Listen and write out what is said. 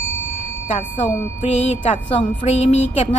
จัดส่งฟรี จัดส่งฟรีมีเก็บเงิน